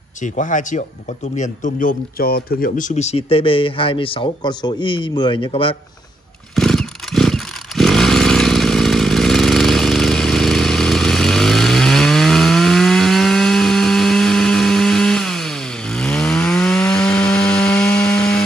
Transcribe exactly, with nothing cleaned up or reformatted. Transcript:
Chỉ có hai triệu một con tum liền tum nhôm cho thương hiệu Mitsubishi T B hai mươi sáu con số i mười nha các bác.